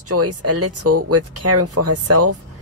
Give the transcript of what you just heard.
Joyce a little with caring for herself.